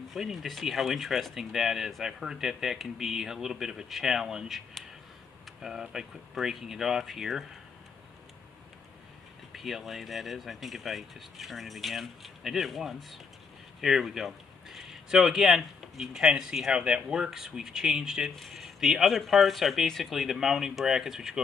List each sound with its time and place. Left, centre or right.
0.1 s speech: centre
9.6 s speech: centre